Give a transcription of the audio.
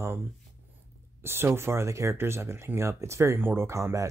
So far, the characters I've been thinking up, it's very Mortal Kombat.